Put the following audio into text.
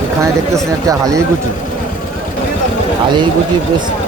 এখানে দেখতেছেন একটা হালির গুটি। হালির গুটি বেশ।